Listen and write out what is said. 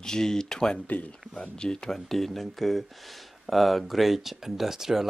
G20 បាទ G20 នឹងគឺ Great Industrial